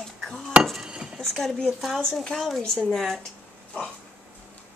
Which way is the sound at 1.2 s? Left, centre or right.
Centre.